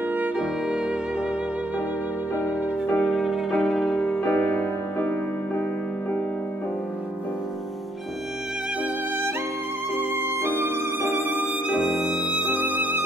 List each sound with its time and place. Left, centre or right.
0.4 s music: centre
2.9 s music: centre
4.2 s music: left
10.2 s music: right
11.1 s music: right
12.4 s music: right